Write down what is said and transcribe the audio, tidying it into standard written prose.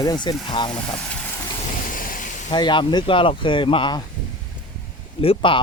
เรื่องเส้นทางนะครับ พยายามนึกว่าเราเคยมา หรือเปล่า